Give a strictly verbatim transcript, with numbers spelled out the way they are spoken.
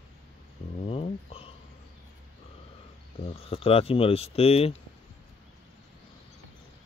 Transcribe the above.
Tak. Tak, zakrátíme listy.